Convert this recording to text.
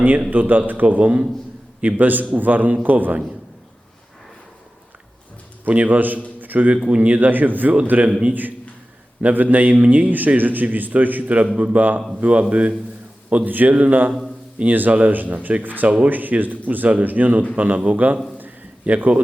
Nie dodatkową i bez uwarunkowań, ponieważ w człowieku nie da się wyodrębnić nawet najmniejszej rzeczywistości, która byłaby oddzielna i niezależna. Człowiek w całości jest uzależniony od Pana Boga jako